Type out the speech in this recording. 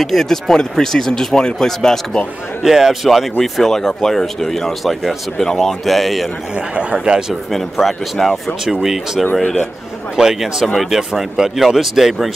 At this point of the preseason, just wanting to play some basketball. Yeah, absolutely. I think we feel like our players do. You know, it's like it's been a long day, and our guys have been in practice now for 2 weeks. They're ready to play against somebody different. But, you know, this day brings